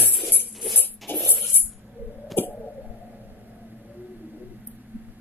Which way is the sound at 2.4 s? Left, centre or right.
Left.